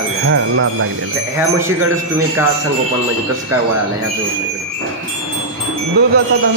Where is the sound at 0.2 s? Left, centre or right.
Right.